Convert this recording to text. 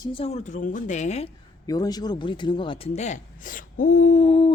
신상으로 들어온 건데 요런 식으로 물이 드는 것 같은데, 오.